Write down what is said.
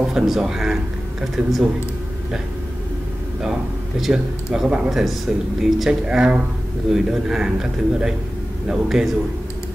Phần giỏ hàng các thứ rồi đây, đó, được chưa? Và các bạn có thể xử lý check out, gửi đơn hàng các thứ ở đây là ok rồi.